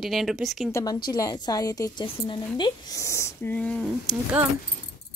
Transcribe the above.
99 రూపీస్కి ఇంత మంచి సారీ అయితే ఇచ్చేస్తున్నానండి. ఇంకా.